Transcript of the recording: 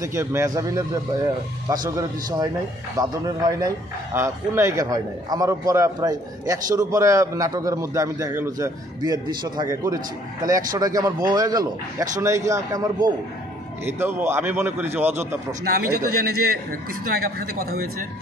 থেকে মেহজাবিনের বাসকের দৃশ্য হয় নাই, বাদনের হয় নাই, কোন নায়িকার হয় নাই। আমার উপরে প্রায় 100-র উপরে নাটকের মধ্যে আমি দেখা গেল যে বিয়ের দৃশ্য থাকে করেছি, তাহলে 100টা কি আমার বউ হয়ে গেল? 100 নায়িকা আমার বউ? এই তো আমি মনে করি যে অযথা প্রশ্ন। না, আমি যত জানি যে কিছুদিন আগে আপনার সাথে কথা হয়েছে।